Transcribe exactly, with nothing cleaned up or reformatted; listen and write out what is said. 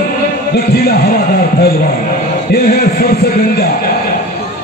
गठीला हवादार पहलवान, ये है सबसे गंजा।